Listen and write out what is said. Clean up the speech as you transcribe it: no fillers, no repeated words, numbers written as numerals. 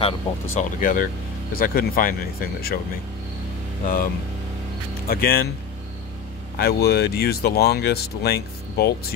How to bolt this all together, because I couldn't find anything that showed me. Again, I would use the longest length bolts.